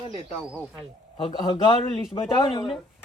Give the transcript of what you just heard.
લેતા આવું હો. હગાવાનું લિસ્ટ બતાવો ને અમને.